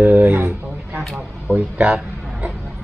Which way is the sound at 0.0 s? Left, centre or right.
Right.